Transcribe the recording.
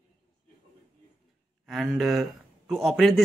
And to operate this